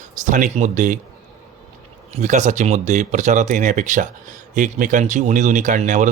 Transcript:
स्थानिक मुद्दे, विकासाचे मुद्दे प्रचारात येण्यापेक्षा एकमेकांची उणीदुणी काढण्यावर.